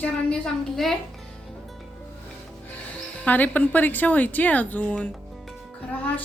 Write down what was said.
टीचरांनी सांगितले. अरे, पण परीक्षा व्हायची आहे अजून. खरा हा.